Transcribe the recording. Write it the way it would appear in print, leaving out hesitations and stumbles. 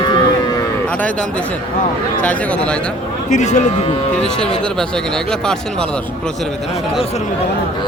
28 দাম দিচ্ছেন, চাইছে কত লাগে দাম? 30 হলে দিব। 30-এর ভিতরে বেচা কিনা। এগুলো পার্সেন্ট ভালো দর্শক, ক্রোসের ভিতরে সুন্দর। ক্রসের মধ্যে অনেক।